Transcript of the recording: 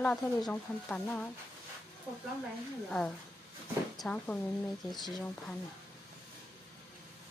Lo thế thì trong phần bản nó. Sáng của mình thì chỉ trong phần.